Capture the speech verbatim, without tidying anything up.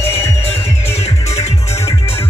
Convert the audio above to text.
(no speech)